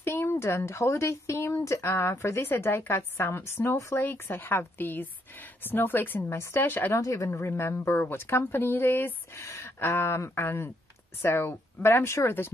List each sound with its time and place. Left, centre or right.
0.0 s speech: left
6.9 s speech: left
7.2 s speech: left
9.4 s speech: left